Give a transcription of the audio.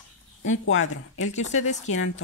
Un cuadro, el que ustedes quieran.